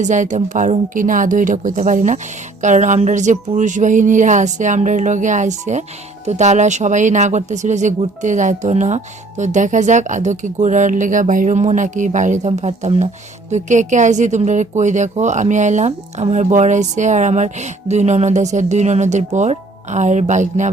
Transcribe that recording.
যাইতাম পারুম কি না আদৌ এটা করতে পারি না, কারণ আমরা যে পুরুষ বাহিনীরা আছে আমরা লগে আইছে, তো তারা সবাই না করতেছিল যে ঘুরতে যাইতো না। তো দেখা যাক আদৌ কি ঘোরার লেগা বাইরমো নাকি বাইরেতাম পারতাম না। তো কে কে আইছি তোমরা কই দেখো, আমি আইলাম, আমার বর আইছে, আর আমার দুই ননদ আছে, আর দুই ননদের বর আর বাইকনা।